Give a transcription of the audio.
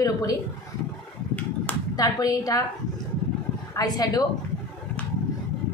ওপরে। তারপরে এটা আইশ্যাডো।